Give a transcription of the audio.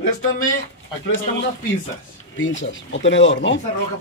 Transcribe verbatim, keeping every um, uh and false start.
Préstame, préstame unas pinzas. Pinzas. O tenedor, ¿no? Pinza roja.